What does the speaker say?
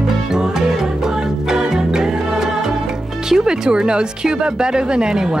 Cubatur knows Cuba better than anyone.